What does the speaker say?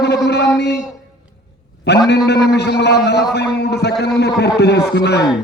దూరాన్ని 12 నిమిషముల 43 సెకండ్లు పూర్తి చేసుకున్నాయి.